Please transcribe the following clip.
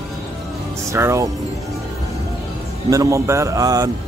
Start out minimum bet on